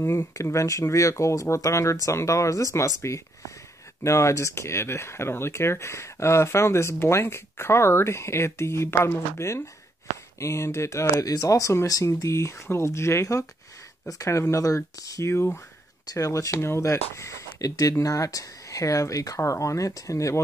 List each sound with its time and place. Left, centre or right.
0.0 s speech: left
10.4 s speech: left
17.9 s speech: left